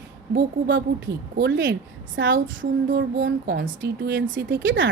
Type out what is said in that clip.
বকুবাবু ঠিক করলেন south Sundarban constituency থেকে।